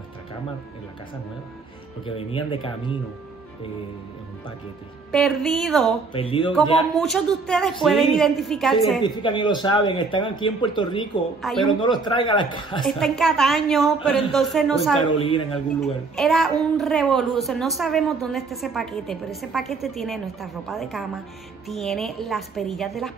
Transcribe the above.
Nuestra cama en la casa nueva, porque venían de camino en un paquete. Perdido. Perdido. ya. Como Muchos de ustedes pueden identificarse. Se identifican y lo saben, están aquí en Puerto Rico, pero no los traiga a la casa. Está en Cataño, pero entonces no sabe. En Carolina, en algún lugar. Era un revolú, o sea, no sabemos dónde está ese paquete, pero ese paquete tiene nuestra ropa de cama, tiene las perillas de las